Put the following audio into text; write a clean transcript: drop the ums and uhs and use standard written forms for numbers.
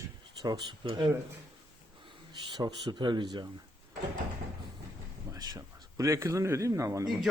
Çok süper. Evet. Çok süper bir cami. Maşallah. Buraya kılınıyor değil mi normalde? İlk.